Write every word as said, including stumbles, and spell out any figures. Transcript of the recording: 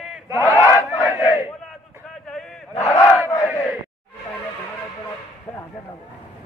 झालाच पाहिजे. ओला दुष्काळ जाहीर झालाच पाहिजे.